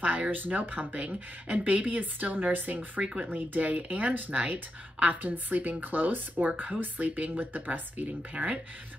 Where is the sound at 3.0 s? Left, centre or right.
Right.